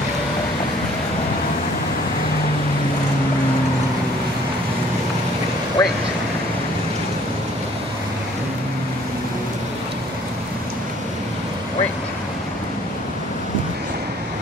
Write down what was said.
Wait. Wait.